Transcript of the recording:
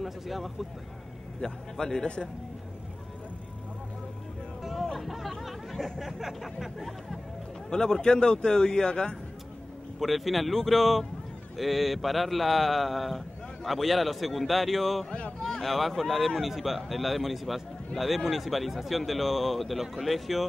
Una sociedad más justa. Ya, vale, gracias. Hola, ¿por qué anda usted hoy día acá? Por el fin al lucro, apoyar a los secundarios, abajo la desmunicipalización de los colegios.